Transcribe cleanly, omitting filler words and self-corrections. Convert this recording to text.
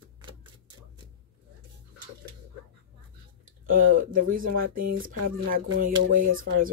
The reason why things probably not going your way as far as